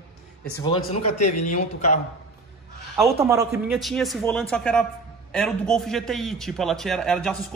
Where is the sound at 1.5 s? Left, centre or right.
Left.